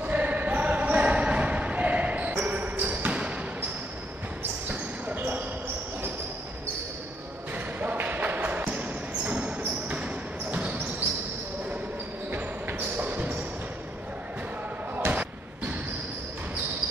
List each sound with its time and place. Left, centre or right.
0.0 s basketball bounce: right
4.6 s basketball bounce: right
7.5 s basketball bounce: right
12.3 s basketball bounce: right
15.0 s slam: right